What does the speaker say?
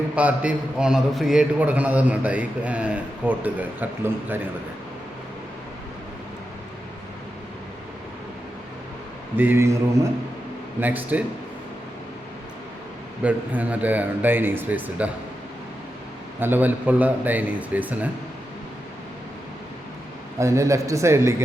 Party owner free ആയിട്ട് കൊടുക്കണതാണ് കേട്ടോ ഈ കോട്ട് കട്ടിലും കാര്യങ്ങളൊക്കെ. Living room, next bed, മറ്റേ ഡൈനിങ് സ്പേസ് കേട്ടോ. നല്ല വലിപ്പമുള്ള ഡൈനിങ് സ്പേസാണ്. അതിന്റെ ലെഫ്റ്റ് സൈഡിലേക്ക്.